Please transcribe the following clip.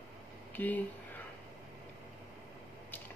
Oke.